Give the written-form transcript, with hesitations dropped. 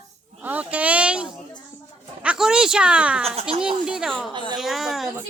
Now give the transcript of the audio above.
Okay. Ako Risha, tingin dito. Ayan.